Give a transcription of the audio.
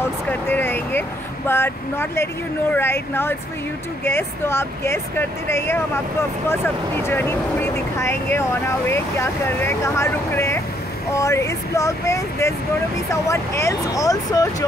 करते रहेंगे, but not letting you know right now, it's for you to guess. तो आप गेस करते रहिए, हम आपको ऑफकोर्स अपनी जर्नी पूरी दिखाएंगे ऑन our वे, क्या कर रहे हैं, कहाँ रुक रहे हैं। और इस ब्लॉग में there is gonna be someone else also जो।